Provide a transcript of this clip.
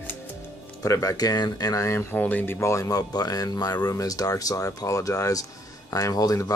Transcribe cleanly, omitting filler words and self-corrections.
Put it back in, and I am holding the volume up button. My room is dark, so I apologize. I am holding the